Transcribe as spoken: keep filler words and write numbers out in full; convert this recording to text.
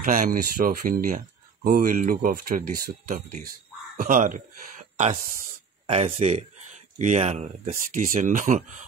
Prime Minister of India, who will look after this Uttar Pradesh. Or us as a, we are the citizen.